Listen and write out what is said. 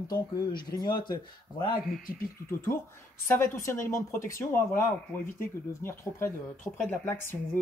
Temps que je grignote, voilà, avec mes petits pics tout autour. Ça va être aussi un élément de protection, hein, voilà, pour éviter que de venir trop près de la plaque si on veut.